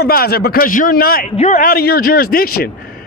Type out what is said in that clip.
Supervisor, because you're out of your jurisdiction.